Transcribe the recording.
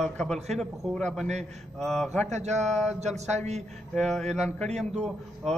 کبل خیل په خوره باندې غټه جلسه وي اعلان کړی هم دو.